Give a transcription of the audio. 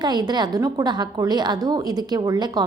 ಇದ್ದರೆ ಅದನ್ನು ಕೂಡ ಹಾಕ್ಕೊಳ್ಳಿ, ಅದು ಇದಕ್ಕೆ ಒಳ್ಳೆ.